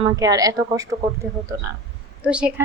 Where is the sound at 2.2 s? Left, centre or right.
Centre.